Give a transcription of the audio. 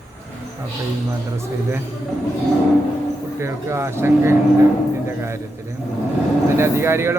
അപ്പോൾ ഈ മദ്രസയിലെ കുട്ടികൾക്ക് ആശങ്കയുണ്ട് ഇതിന്റെ കാര്യത്തിൽ. ഇതിന്റെ അധികാരികൾ.